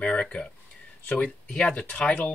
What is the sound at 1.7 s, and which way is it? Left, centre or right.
Speech, left.